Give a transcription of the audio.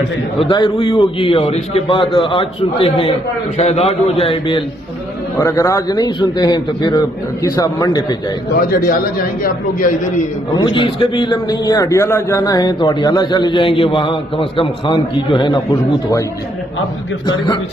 तो दायर हुई होगी और इसके बाद आज सुनते हैं तो शायद आज हो जाए बेल, और अगर आज नहीं सुनते हैं तो फिर किसा मंडे पे जाएगा। तो आज अडियाला जाएंगे आप लोग या इधर ही? मुझे इसका भी इल्म नहीं है, अडियाला जाना है तो अडियाला चले जाएंगे, वहाँ कम से कम खान की जो है ना खुशबू तो आएगी। आपकी गिरफ्तारी।